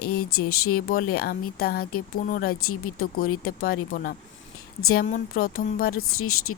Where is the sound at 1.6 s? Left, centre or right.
Left.